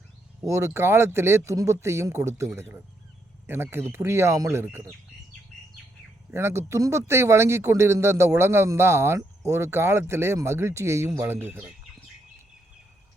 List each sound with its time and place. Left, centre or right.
0.4 s speech: right
2.6 s speech: right
4.6 s speech: right
6.3 s speech: right
11.3 s speech: right